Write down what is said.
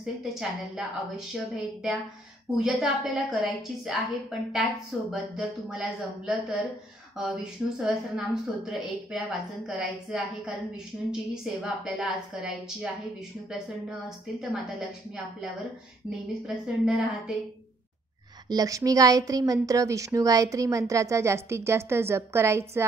असेल तर चॅनलला अवश्य भेट द्या. पूजा तर आपल्याला करायचीच आहे, पण त्याचसोबत जर तुम्हाला जमलं तर विष्णू सहस्रनाम स्तोत्र एक वेळा वाचन करायचं आहे, कारण विष्णूंचीही सेवा आपल्याला आज करायची आहे. विष्णू प्रसन्न असतील तर माता लक्ष्मी आपल्यावर नेहमीच प्रसन्न राहते. लक्ष्मी गायत्री मंत्र, विष्णू गायत्री मंत्राचा जास्तीत जास्त जप करायचा.